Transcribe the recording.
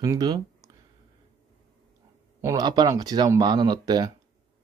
등등. 오늘 아빠랑 같이 자면 10,000원 어때?